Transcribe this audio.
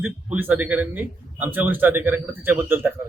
Police अधिकाऱ्यांनी आमच्या वरिष्ठ अधिकाऱ्यांकडे तिच्याबद्दल तक्रार.